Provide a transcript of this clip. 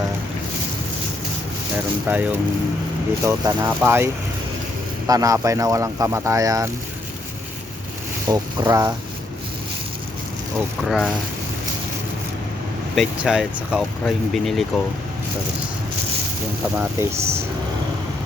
Meron tayong dito tanapay. Tanapay na walang kamatayan. Okra. Okra. Pechay at saka okra yung binili ko. Tapos yung kamatis.